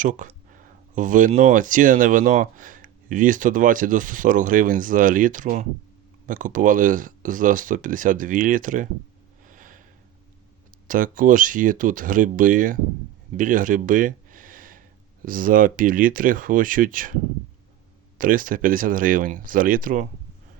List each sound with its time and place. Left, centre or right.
0.0 s speech: right
9.5 s a sound: right
10.8 s speech: right
18.2 s speech: right